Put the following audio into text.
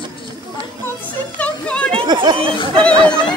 Wat zit dat.